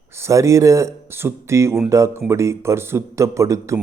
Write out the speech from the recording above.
சரீர சுத்தி உண்டாக்கும்படி பரிசுத்தப்படுத்தும்.